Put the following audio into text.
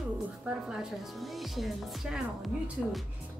Butterfly Transformations channel on YouTube.